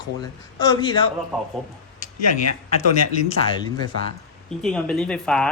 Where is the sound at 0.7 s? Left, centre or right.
Centre.